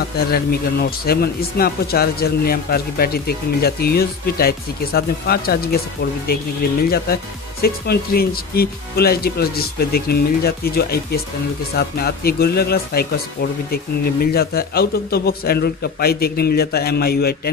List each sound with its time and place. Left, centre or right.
0.3 s speech: left
7.6 s speech: left